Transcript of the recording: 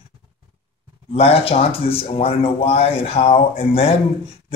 latch onto this and want to know why and how, and then